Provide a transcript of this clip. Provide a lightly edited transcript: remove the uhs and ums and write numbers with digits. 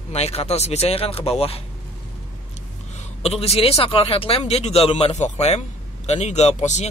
naik ke atas, biasanya kan ke bawah. Untuk di sini saklar headlamp dia juga belum ada fog lamp, dan ini juga posisinya